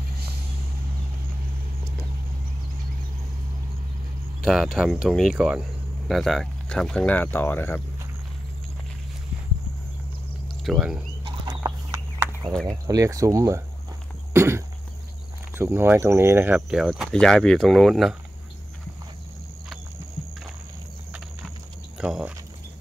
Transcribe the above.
ถ้าทำตรงนี้ก่อนน่าจะทำข้างหน้าต่อนะครับ ส่วน อะไรนะเขาเรียกซุ้มเหรอ ซุ้มน้อยตรงนี้นะครับเดี๋ยวย้ายไปอยู่ตรงนู้นเนาะ ก็